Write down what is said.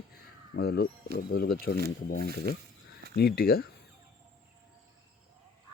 మొదలుగా చూడండి ఎంత బాగుంటుందో నీట్గా.